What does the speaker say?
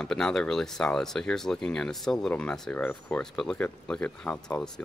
But now they're really solid. So here's looking, and it's still a little messy, right, of course, but look at how tall the ceiling.